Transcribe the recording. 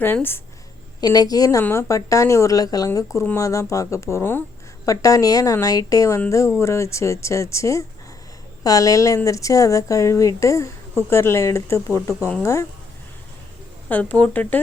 Friends, இன்றைக்கி நம்ம பட்டாணி உருளைக்கிழங்கு குருமா தான் பார்க்க போகிறோம். பட்டாணியை நான் நைட்டே வந்து ஊற வச்சு வச்சாச்சு. காலையில் எழுந்திரிச்சி அதை கழுவிட்டு குக்கரில் எடுத்து போட்டுக்கோங்க. அது போட்டுட்டு.